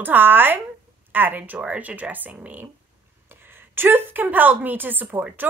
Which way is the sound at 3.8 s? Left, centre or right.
Right.